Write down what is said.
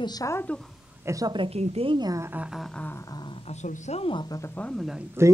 Fechado? É só para quem tem a solução, a plataforma da Tem.